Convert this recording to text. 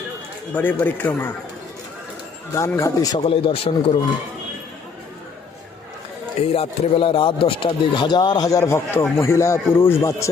বাড়ি পরিক্রমা দানঘাটি সকলেই দর্শন করুন। এই রাত্রিবেলা রাত 10টার দিক হাজার হাজার ভক্ত, মহিলা, পুরুষ, বাচ্চা।